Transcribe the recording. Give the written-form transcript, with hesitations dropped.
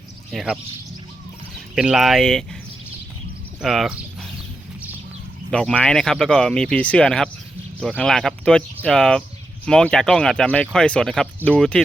นี่ครับ เป็นลาย ดอกไม้นะครับ แล้วก็มีผีเสื้อนะครับ ตัวข้างล่างครับ ตัว มองจากกล้องอาจจะไม่ค่อยสดนะครับ ดูที่